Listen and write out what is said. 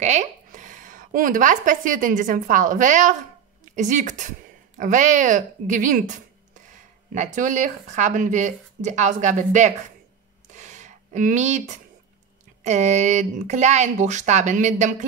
Okay? Und was passiert in diesem Fall? Wer siegt? Wer gewinnt? Natürlich haben wir die Ausgabe Deck mit Kleinbuchstaben, mit dem